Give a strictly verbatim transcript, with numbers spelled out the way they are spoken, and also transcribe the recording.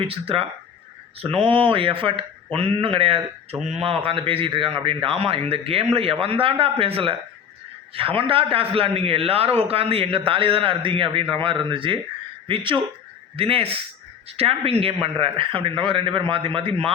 Vichitra. So no effort, ஒன்றும் கிடையாது, சும்மா உட்காந்து பேசிகிட்டு இருக்காங்க அப்படின்ட்டு. ஆமாம், இந்த கேமில் எவன்தாண்டா பேசலை, எவன்டா டாஸ்க் விளாண்டீங்க, எல்லாரும் உட்காந்து எங்கள் தாலியை தானே அறுத்தீங்க அப்படின்ற மாதிரி இருந்துச்சு. விச்சு தினேஷ் ஸ்டாம்பிங் கேம் பண்ணுறார் அப்படின்ற மாதிரி ரெண்டு பேரும் மாற்றி மாற்றி.